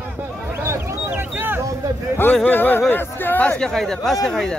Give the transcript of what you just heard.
Hoy, hoy, hoy, hoy. Pastga hayda, pastga hayda.